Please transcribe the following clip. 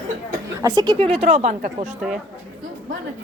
А скільки півлітрова банка коштує?